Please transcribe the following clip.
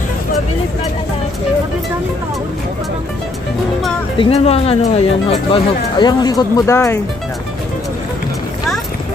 Mabilis mag-alaki. Mabilis daming tao. Parang Tingnan mo ang ano, ayan, Hauptbahnhof. Ayan, likod mo, Day. Ha?